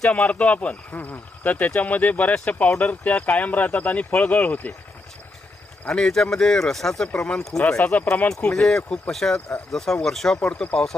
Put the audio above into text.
मारतो आपण तर त्याच्यामध्ये बऱ्याचशा पावडर त्या कायम राहतात आणि फळगळ होते. आणि याच्यामध्ये रसाचं प्रमाण खूप आहे. रसाचं प्रमाण खूप आहे. म्हणजे खूप अशा जसा वर्षाव पडतो पावसा.